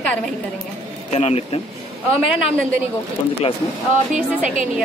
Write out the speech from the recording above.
कार्रवाई करेंगे। क्या नाम लिखते हैं? मेरा नाम नंदिनी गोखले। कौन सी क्लास में? BSc second year.